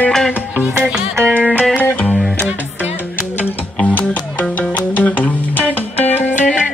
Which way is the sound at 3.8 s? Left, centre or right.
Left.